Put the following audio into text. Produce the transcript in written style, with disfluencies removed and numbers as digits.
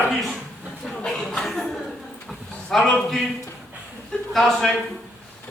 Jakiś salutki, ptaszek.